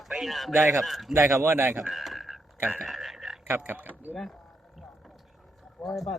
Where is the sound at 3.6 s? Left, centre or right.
Right.